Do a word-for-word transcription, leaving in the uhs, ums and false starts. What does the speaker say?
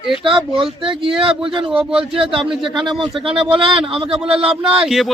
এটা বলতে গিয়ে বলছেন, ও বলছে যে আপনি যেখানে মন সেখানে বলেন, আমাকে বলে লাভ নাই। কে?